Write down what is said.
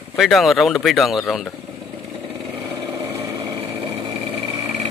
போயிட்டு வாங்க ஒரு ரவுண்டு, போயிட்டு வாங்க ஒரு ரவுண்டு.